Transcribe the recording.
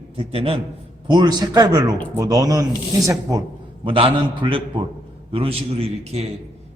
될 때는 볼 색깔별로 뭐 너는 흰색 볼, 뭐 나는 블랙 볼 이런 식으로 이렇게.